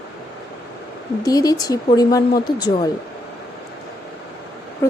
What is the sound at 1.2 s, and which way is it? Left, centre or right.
A woman's voice, centre.